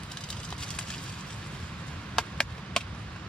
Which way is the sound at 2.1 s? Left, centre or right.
Left.